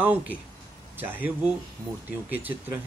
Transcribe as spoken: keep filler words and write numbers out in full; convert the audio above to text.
के, चाहे वो मूर्तियों के चित्र हैं।